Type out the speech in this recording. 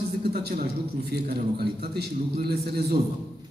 Decât același lucru în fiecare localitate și lucrurile se rezolvă.